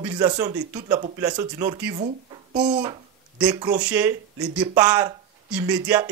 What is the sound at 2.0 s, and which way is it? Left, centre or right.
Speech, centre.